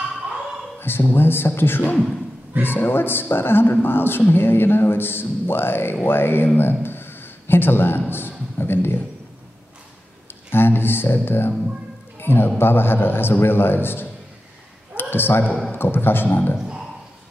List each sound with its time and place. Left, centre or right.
0.7 s a sound: left
1.1 s a man's voice: left
10.5 s speech: left
12.2 s music: left
12.5 s a man's voice: left